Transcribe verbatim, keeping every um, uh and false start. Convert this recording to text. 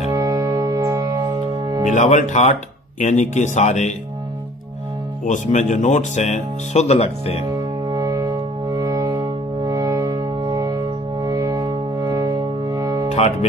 बिलावल ठाट यानी कि सारे उसमें जो नोट्स हैं शुद्ध लगते हैं। ठाट।